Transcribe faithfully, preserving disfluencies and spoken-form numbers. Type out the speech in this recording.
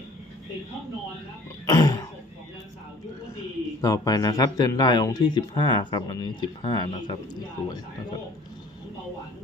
ติดห้องนอนครับ ศพของนางสาวยุวดี ต่อไปนะครับเส้นได้องค์ที่สิบห้าครับ อันนี้สิบห้านะครับสวยนะครับ ทั้งเบาหวาน